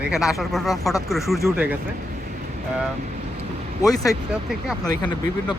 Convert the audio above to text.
এখানে আসার পর হঠাৎ করে সূর্য উঠে গেছে। ওই সাইডটা থেকে আপনার এখানে বিভিন্ন